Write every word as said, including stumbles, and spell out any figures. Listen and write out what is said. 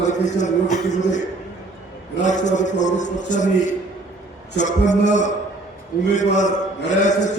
पालिकेच्या निवडणुकीमध्ये राष्ट्रवादी काँग्रेस पक्षाने छप्पन्न उमेदवार घड्याळाच्या.